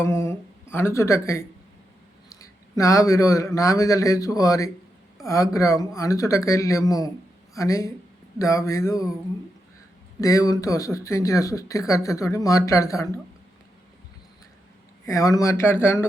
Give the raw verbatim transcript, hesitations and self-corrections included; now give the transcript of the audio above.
అణుచుటకై నా విరోధులు, నా మీద లేచు వారి ఆగ్రహం అణుచుటకై లెమ్ము అని దావీదు దేవునితో, సృష్టించిన సృష్టికర్తతోటి మాట్లాడుతాడు. ఏమని మాట్లాడుతాడు?